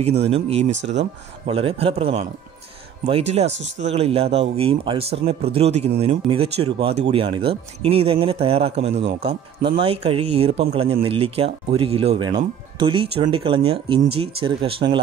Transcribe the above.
ന്നതിനും ഈ മിശ്രിതം വളരെ ഫലപ്രദമാണ്. വയറ്റിലെ അസ്വസ്ഥതകൾ ഇല്ലാതാവുകയും അൾസറിനെ പ്രതിരോധിക്കുന്നതിനും മികച്ചൊരു ഉപാധി കൂടിയാണിത്. ഇനി ഇതെങ്ങനെ തയ്യാറാക്കാമെന്ന് നോക്കാം. നന്നായി കഴുകി ഈർപ്പം കളഞ്ഞ നെല്ലിക്ക 1 കിലോ വേണം. തൊലി ചുരണ്ടിക്കളഞ്ഞ് ഇഞ്ചി ചെറു കഷ്ണങ്ങൾ.